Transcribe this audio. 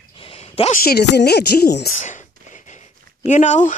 That shit is in their genes. You know?